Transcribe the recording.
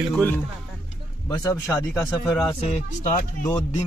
बिल्कुल। बस अब शादी का सफ़र आज से स्टार्ट, 2 दिन।